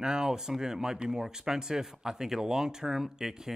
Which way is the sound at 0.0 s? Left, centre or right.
Right.